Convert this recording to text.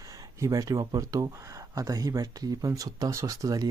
ही battery वापरतो. आता ही battery पण स्वतः स्वस्त झाली.